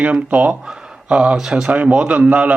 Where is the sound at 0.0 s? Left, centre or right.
Right.